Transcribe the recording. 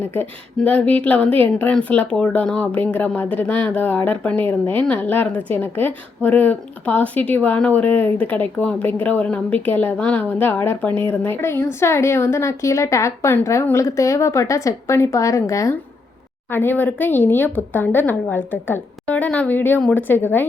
எனக்கு இந்த வீட்டில் வந்து என்ட்ரன்ஸில் போடணும் அப்படிங்கிற மாதிரி தான் அதை ஆர்டர் பண்ணியிருந்தேன். நல்லா இருந்துச்சு. எனக்கு ஒரு பாசிட்டிவான ஒரு இது கிடைக்கும் அப்படிங்கிற ஒரு நம்பிக்கையில் தான் நான் வந்து ஆர்டர் பண்ணியிருந்தேன். என்னோடய இன்ஸ்டா ஐடியை வந்து நான் கீழே டேக் பண்ணுறேன். உங்களுக்கு தேவைப்பட்டால் செக் பண்ணி பாருங்கள். அனைவருக்கும் இனிய புத்தாண்டு நல்வாழ்த்துக்கள். இதோட நான் வீடியோ முடிச்சுக்கிறேன்.